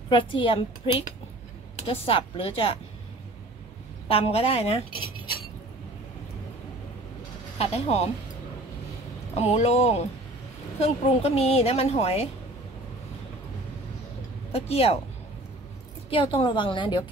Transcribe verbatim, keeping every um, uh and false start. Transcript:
กระเทียมพริก จะสับหรือจะ ตำก็ได้นะ ผัดให้หอม เอาหมูลง เครื่องปรุงก็มีน้ำมันหอย เต้าเจี้ยว เต้าเจี้ยวต้องระวังนะเดี๋ยว